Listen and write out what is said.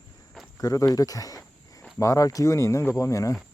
그래도 이렇게 말할 기운이 있는 거 보면은.